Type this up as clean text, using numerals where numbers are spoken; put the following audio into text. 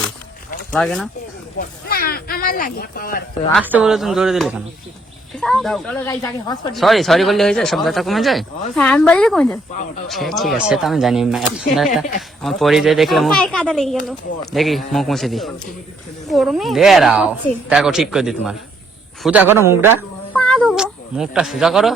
লাগে না? না, আমার লাগে। তো আসতে বলে তুমি জোরে দিলে কেন? সরি সরি বললে হয়ে যায়, সব ব্যথা কমে যায়। হ্যাঁ, আমি বললে কমে যাবে। সে ঠিক আছে, সেটা আমি জানি। এত সুন্দর একটা আমার পরিচয় দেখলে মুখ পায়ে কাদা লেগে গেল। দেখি মুখ মুছে দি। গরমে। দে রাও, দেখো ঠিক করে দি তোমার। সোজা করো মুখটা। পা দেবো। মুখটা সোজা করো।